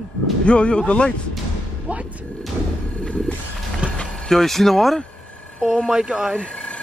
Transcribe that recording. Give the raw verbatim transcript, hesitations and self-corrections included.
Yo, yo, the lights. What? Yo, you seen the water? Oh my god.